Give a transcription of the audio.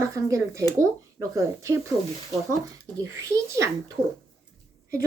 한 개를 대고 이렇게 테이프로 묶어서 이게 휘지 않도록.